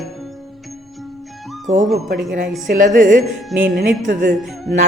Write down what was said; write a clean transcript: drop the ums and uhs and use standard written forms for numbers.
கோபப்படுகிறாய். சிலது நீ நினைத்தது.